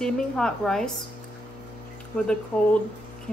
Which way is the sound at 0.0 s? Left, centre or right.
Centre.